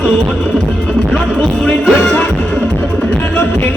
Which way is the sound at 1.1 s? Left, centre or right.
Centre.